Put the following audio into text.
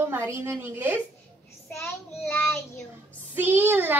Marino en inglés? Sea lion. Sea.